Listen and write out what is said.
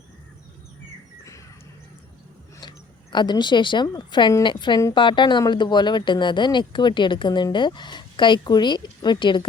അതിനുശേഷം ഫ്രണ്ട് പാർട്ടാണ് നമ്മളിതുപോലെ വെട്ടുന്നത്. നെക്ക് വെട്ടിയെടുക്കുന്നുണ്ട്, കൈക്കുഴി വെട്ടിയെടുക്കുന്നുണ്ട്.